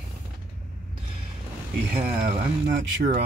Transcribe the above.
We have, I'm not sure